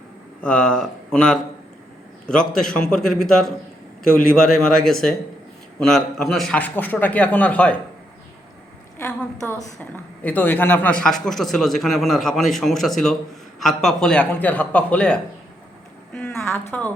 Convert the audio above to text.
ওনার রক্তের সম্পর্কের ভিতর কেউ লিভারে মারা গেছে। ওনার আপনার শ্বাসকষ্টটা কি এখন আর হয়? এখন তো হচ্ছে না। এই তো এখানে আপনার শ্বাসকষ্ট ছিল, যেখানে আপনার হাঁপানির সমস্যা ছিল, হাত পা ফোলে, এখন কি আর হাত পা ফোলে? না, হাত পাও।